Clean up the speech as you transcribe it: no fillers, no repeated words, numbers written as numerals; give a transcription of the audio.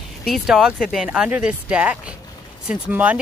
These dogs have been under this deck since Monday.